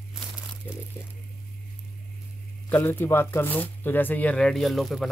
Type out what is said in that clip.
ये देखिए कलर की बात कर लूँ तो जैसे ये रेड येलो पे बना।